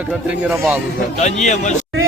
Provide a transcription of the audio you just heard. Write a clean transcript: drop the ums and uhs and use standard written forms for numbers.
Натренировал уже. Да не, мы.